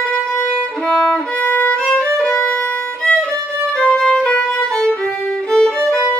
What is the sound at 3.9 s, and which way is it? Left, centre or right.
Violin, centre.